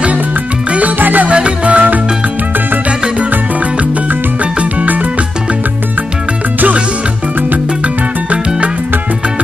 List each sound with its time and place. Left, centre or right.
0.7 s music: right
0.9 s music: right
1.3 s music: right